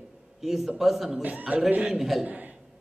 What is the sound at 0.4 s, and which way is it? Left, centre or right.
Speech, centre.